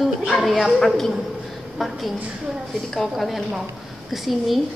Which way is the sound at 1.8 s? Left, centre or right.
Centre.